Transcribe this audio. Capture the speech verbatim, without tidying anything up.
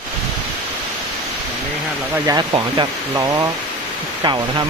ตอนนี้ครับเราก็ย้ายของจากล้อ เก่านะครับ